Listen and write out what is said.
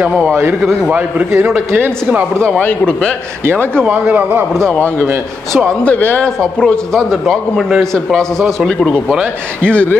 இருக்கிறதுக்கு வாய்ப்பு இருக்குது. என்னோட கிளைண்ட்ஸுக்கு நான் அப்படி தான் வாங்கி கொடுப்பேன். எனக்கு வாங்குறதா இருந்தாலும் அப்படி தான் வாங்குவேன். ஸோ அந்த way of approach தான் இந்த டாக்குமெண்டேஷன் ப்ராசஸெல்லாம் சொல்லிக் கொடுக்க போகிறேன். இது.